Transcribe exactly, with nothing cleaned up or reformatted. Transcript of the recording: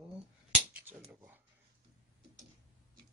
자르고.